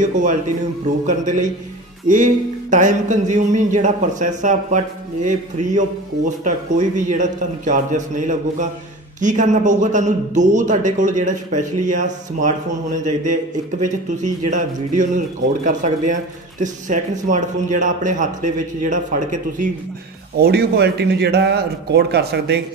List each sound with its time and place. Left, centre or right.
1.0 s a man's voice: right